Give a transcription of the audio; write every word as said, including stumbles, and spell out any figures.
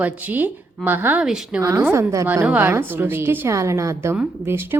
వచ్చి మహావిష్ణువును సందర్భంగా మనువాడుతుంది. సృష్టి చాలనార్థం విష్ణు.